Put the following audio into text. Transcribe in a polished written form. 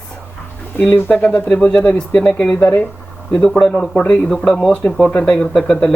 ಇಲ್ಲಿರ್ತಕ್ಕಂಥ ತ್ರಿಭುಜದ ವಿಸ್ತೀರ್ಣ ಕೇಳಿದ್ದಾರೆ. ಇದು ಕೂಡ ನೋಡ್ಕೊಡ್ರಿ, ಇದು ಕೂಡ ಮೋಸ್ಟ್ ಇಂಪಾರ್ಟೆಂಟ್ ಆಗಿರ್ತಕ್ಕಂಥ.